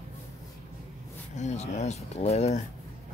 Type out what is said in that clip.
It's nice with the leather.